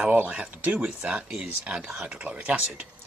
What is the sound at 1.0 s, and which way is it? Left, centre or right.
Speech, right.